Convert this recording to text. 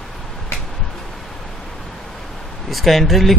इसका एंट्री लिख।